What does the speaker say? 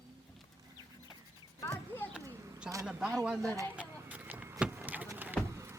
चायला दार वाजलाय राव.